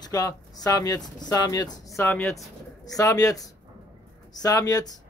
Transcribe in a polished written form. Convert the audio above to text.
Samiec, samiec, samiec, samiec, samiec.